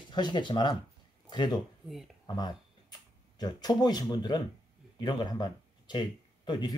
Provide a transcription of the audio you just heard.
하시겠지만은 그래도 아마 저 초보이신 분들은 이런 걸 한번 제 또.